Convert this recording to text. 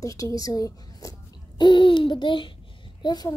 They're too silly. But they're from.